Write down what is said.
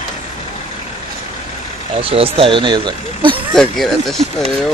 Első osztályú nézek. Tökéletes, nagyon jó.